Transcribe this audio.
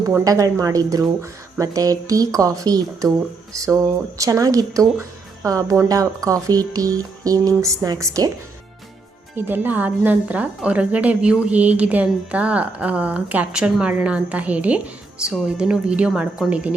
ಬೋಂಡಗಳು ಮಾಡಿದರು ಮತ್ತು tea coffee ಇತ್ತು. ಸೊ ಚೆನ್ನಾಗಿತ್ತು ಬೋಂಡ, coffee, tea evening ಸ್ನ್ಯಾಕ್ಸ್ಗೆ. ಇದೆಲ್ಲ ಆದ ನಂತರ ಹೊರಗಡೆ ವ್ಯೂ ಹೇಗಿದೆ ಅಂತ ಕ್ಯಾಪ್ಚರ್ ಮಾಡೋಣ ಅಂತ ಹೇಳಿ, ಸೊ ಇದನ್ನು ವೀಡಿಯೋ ಮಾಡ್ಕೊಂಡಿದ್ದೀನಿ.